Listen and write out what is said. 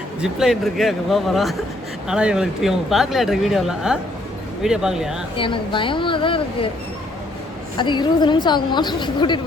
Zipline இருக்குது, அங்கே போக போகிறோம். ஆனால் இவங்களுக்கு இவங்க பார்க்கலையாட்டு வீடியோலாம். வீடியோ பார்க்கலையா? எனக்கு பயமாக தான் இருக்கு. அது 20 நிமிஷம் ஆகுமா கூட்டிட்டு.